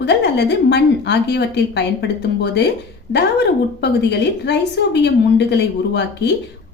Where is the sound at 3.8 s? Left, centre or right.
Left.